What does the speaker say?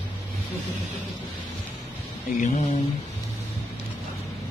Ayun.